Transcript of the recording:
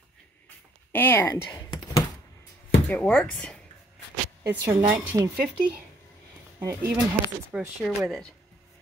And it works. It's from 1950, and it even has its brochure with it.